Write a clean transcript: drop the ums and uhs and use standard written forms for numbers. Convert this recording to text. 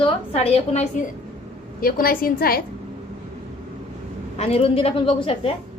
तो 19.5 19 इंच आहेत आणि रुंदीला पण बघू शकते.